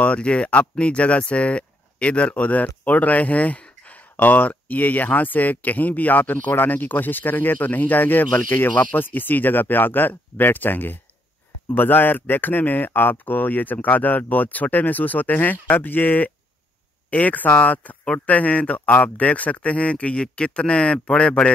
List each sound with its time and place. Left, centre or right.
0.0 s speech: left
8.3 s speech: left
8.7 s speech: left